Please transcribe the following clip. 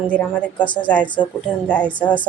मंदिरामध्ये कसं जायचं, कुठून जायचं असं.